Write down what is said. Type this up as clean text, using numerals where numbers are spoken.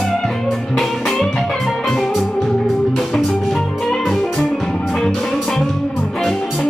(no speech)